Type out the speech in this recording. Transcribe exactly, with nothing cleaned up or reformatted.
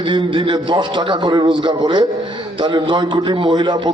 দিন দিনে দশ টাকা করে রোজগার করে, তাহলে নয় কোটি মহিলা।